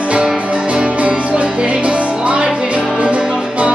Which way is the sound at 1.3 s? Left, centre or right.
Right.